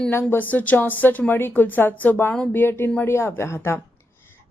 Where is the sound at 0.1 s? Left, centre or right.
Left.